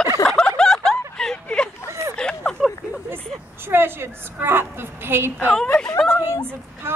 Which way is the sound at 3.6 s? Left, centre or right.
Right.